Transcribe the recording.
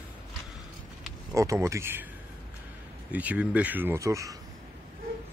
Otomatik 2500 motor.